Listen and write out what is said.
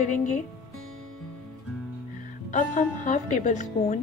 करेंगे। अब हम half table spoon.